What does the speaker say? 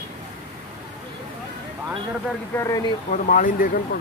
5 रुपया गिपया रेनी, वो तो माळीन देखन।